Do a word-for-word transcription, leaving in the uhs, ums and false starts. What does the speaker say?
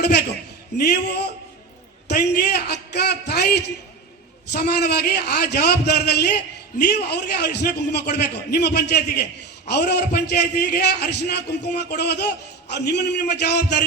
ಕೊಡಬೇಕು. ನೀವು ತಂಗಿ, ಅಕ್ಕ, ತಾಯಿ ಸಮಾನವಾಗಿ ಆ ಜವಾಬ್ದಾರದಲ್ಲಿ ನೀವು ಅವ್ರಿಗೆ ಅರಿಶಿನ ಕುಂಕುಮ ಕೊಡಬೇಕು. ನಿಮ್ಮ ಪಂಚಾಯತಿಗೆ, ಅವರವರ ಪಂಚಾಯತಿಗೆ ಅರಿಶಿನ ಕುಂಕುಮ ಕೊಡುವುದು ನಿಮ್ಮ ನಿಮ್ಮ ನಿಮ್ಮ ಜವಾಬ್ದಾರಿ.